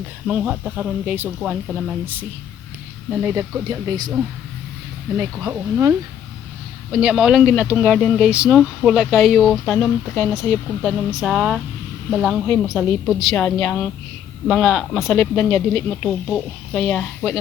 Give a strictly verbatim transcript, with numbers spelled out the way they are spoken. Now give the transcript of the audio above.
Manguha ta karon guys og kuan kalamansi. Nanay dagko diha guys oh. Nanay kuhaonon. Unya mao lang gid atong garden guys no. Wala kayo tanom kay nasayop kog tanom sa balanghoy, mosalipod siya niya ang mga masalipdan niya dili mo tubo. Kaya wala.